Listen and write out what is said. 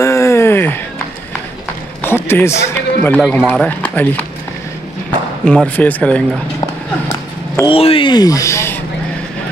बहुत तेज़ बल्ला घुमा रहा है अली। उमर फेस करेगा। ओए।